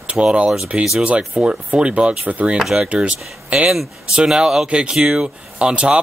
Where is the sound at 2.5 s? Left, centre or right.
Centre.